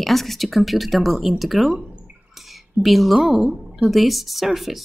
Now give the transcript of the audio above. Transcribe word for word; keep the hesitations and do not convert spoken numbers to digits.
They ask us to compute double integral below this surface.